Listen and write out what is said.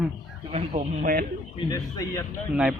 จะเป็นผมเม็ด มีแต่เซียน นาย